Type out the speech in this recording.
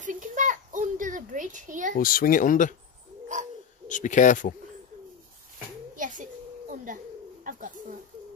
Thinking about under the bridge here. We'll swing it under. Just be careful. Yes, it's under. I've got some.